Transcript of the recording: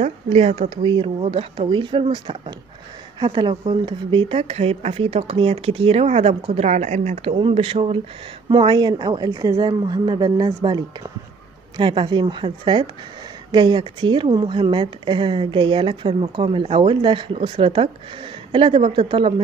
ليها تطوير واضح طويل في المستقبل. حتى لو كنت في بيتك هيبقى في تقنيات كتيرة وعدم قدرة على انك تقوم بشغل معين أو التزام مهم بالنسبة ليك. هيبقى في محادثات جاية كتير ومهمات جاية لك في المقام الأول داخل أسرتك اللي هتبقى بتتطلب.